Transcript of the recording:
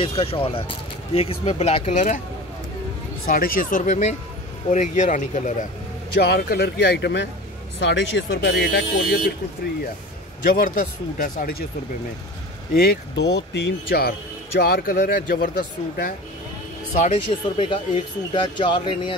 इसका शॉल है, एक इसमें ब्लैक कलर है 650 रुपये में और एक ये रानी कलर है। 4 कलर की आइटम है, 650 रुपये रेट है, कोरियर बिल्कुल फ्री है। ज़बरदस्त सूट है 650 रुपये में। 1 2 3 4, 4 कलर है, ज़बरदस्त सूट है। 650 रुपये का एक सूट है, 4 लेने हैं।